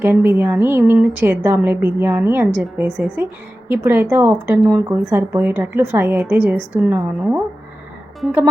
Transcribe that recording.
Chicken biryani evening చేద్దాంలే బిర్యానీ అని చెప్పేసేసి ఇప్పుడైతే ఆఫ్టర్నూన్కి సరిపోయేటట్లు ఫ్రై అయితే చేస్తున్నాను. ఇంకా.